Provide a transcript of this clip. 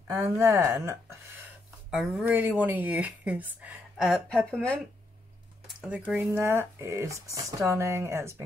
And then I really want to use peppermint. The green there is stunning. It has been